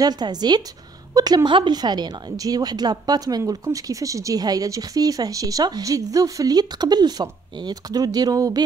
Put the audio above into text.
تاع زيت وتلمها بالفرينه. تجي واحد la pâte ما نقولكمش كيفاش تجي هايلة، تجي خفيفة هشيشه، تجي تذوب في اليد قبل الفم، يعني تقدروا ديروا.